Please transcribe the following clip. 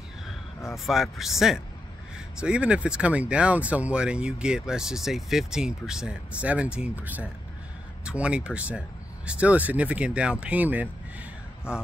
5%. So even if it's coming down somewhat and you get, let's just say 15%, 17%, 20%, still a significant down payment.